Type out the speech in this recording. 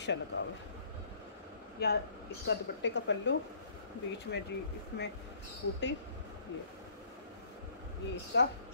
लगा हुआ है। या इसका दुपट्टे का पल्लू, बीच में जी इसमें बूटी, ये इसका।